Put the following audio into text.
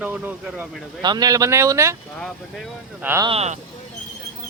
નવું નવું કરવા માંડ્યો ભાઈ. થંબનેલ બનાવ્યું ને? હા, બનાવ્યો ને. હા.